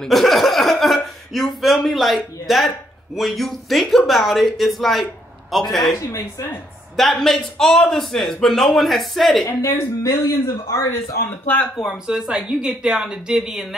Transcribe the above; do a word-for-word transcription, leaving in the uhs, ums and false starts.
You feel me? Like Yeah. that, when you think about it, it's like, okay. That actually makes sense. That makes all the sense, but no one has said it. And there's millions of artists on the platform, so it's like you get down to divvying.